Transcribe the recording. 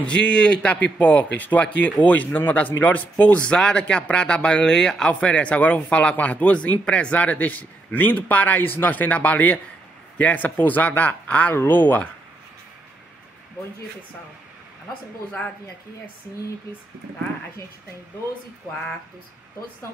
Dia, Itapipoca. Estou aqui hoje numa das melhores pousadas que a Praia da Baleia oferece. Agora eu vou falar com as duas empresárias deste lindo paraíso que nós temos na Baleia, que é essa pousada Aloha. Bom dia, pessoal. A nossa pousadinha aqui é simples, tá? A gente tem 12 quartos, todos estão